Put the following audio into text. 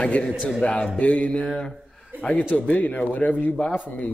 I get into about a billionaire. I get to a billionaire, whatever you buy from me.